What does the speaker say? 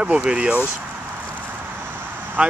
Videos, I